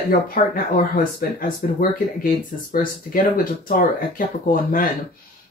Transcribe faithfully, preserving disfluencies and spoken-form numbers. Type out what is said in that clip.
Your partner or husband has been working against this person together with a Taurus, a Capricorn man.